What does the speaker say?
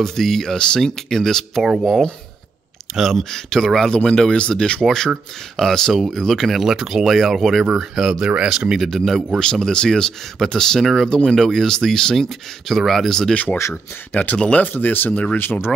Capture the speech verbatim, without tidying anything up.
The uh, sink in this far wall. Um, to the right of the window is the dishwasher. Uh, so looking at electrical layout or whatever, uh, they're asking me to denote where some of this is, but the center of the window is the sink. To the right is the dishwasher. Now to the left of this in the original drawing,